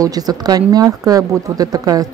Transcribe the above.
Получится ткань мягкая, будет вот эта такая.